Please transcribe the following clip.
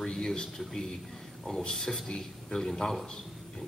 3 years to be almost $50 billion in